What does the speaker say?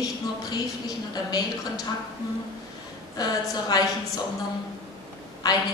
Nicht nur brieflichen oder Mailkontakten zu erreichen, sondern eine